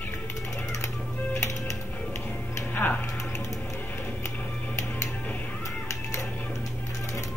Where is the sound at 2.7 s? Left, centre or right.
Left.